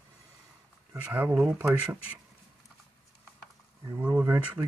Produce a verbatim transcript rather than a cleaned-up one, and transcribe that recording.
Just have a little patience. You will eventually